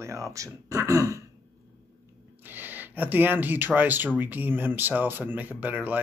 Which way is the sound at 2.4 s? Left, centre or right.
Right.